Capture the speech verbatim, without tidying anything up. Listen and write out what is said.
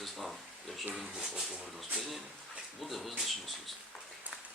Стан, якщо він був алкогольного сп'яніння, буде визначено слідством.